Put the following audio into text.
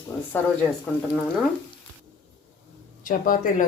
Serve చేసుకుంటున్నాను. చపాతీలో.